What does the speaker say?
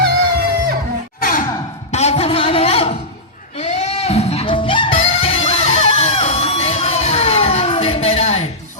เป่าคาถาแล้ว เซฟไม่ได้